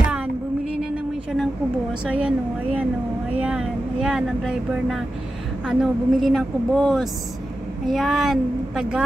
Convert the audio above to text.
Ayan, bumili na naman siya ng kubos. Ayan o, ayan o, ayan. Ayan, ang driver na, ano, bumili ng kubos. Ayan, taga.